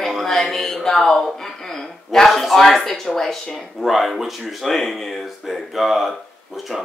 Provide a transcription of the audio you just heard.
Money, no. Mm-mm. That was our situation. Right. What you're saying is that God was trying